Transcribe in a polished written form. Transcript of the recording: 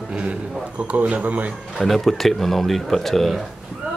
Coco, never mind. I never put tape normally, but.